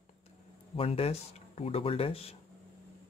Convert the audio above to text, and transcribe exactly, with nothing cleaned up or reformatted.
one dash, two double dash.